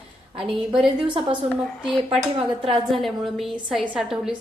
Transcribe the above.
आणि बरेच दिवसापासून मग ती पाठीमागं त्रास झाल्यामुळं मी साई साठवलीच.